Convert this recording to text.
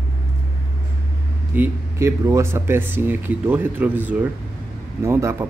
E quebrou essa pecinha aqui do retrovisor. Não dá pra